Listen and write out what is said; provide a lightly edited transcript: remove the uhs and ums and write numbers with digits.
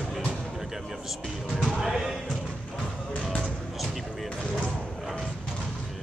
Got me up to speed on everything, and just keeping me informed.